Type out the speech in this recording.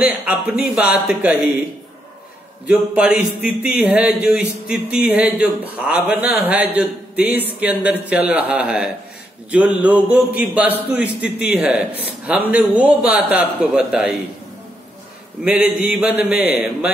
अपनी बात कही, जो परिस्थिति है, जो स्थिति है, जो भावना है, जो देश के अंदर चल रहा है, जो लोगों की वस्तु स्थिति है, हमने वो बात आपको बताई। मेरे जीवन में मैं।